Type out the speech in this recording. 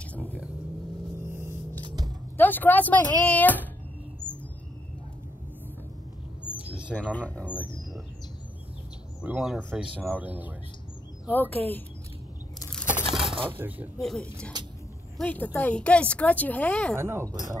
Okay. Don't scratch my hand. She's saying I'm not gonna let you do it. We want her facing out anyways. Okay. I'll take it. Wait, wait. Wait, Tatay, you guys scratch your hand. I know, but